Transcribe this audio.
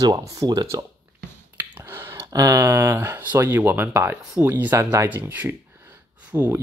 是往负的走。所以我们把-13带进去，负。